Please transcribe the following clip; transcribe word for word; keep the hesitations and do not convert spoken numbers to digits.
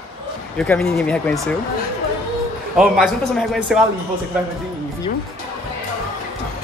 Viu que a menininha me reconheceu? Oh, mais uma pessoa me reconheceu ali, você que vergonha de mim, viu?